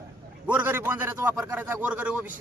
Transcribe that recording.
गोरगरीब वंजाऱ्याचा वापर करायचा, गोरगरीब ओबीसी.